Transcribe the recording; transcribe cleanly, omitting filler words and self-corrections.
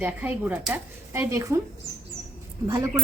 দেখাই গোড়াটা, এই দেখুন ভালো করে।